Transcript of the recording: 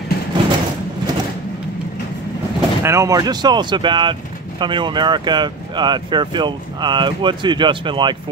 And Omar, just tell us about coming to America at Fairfield. What's the adjustment like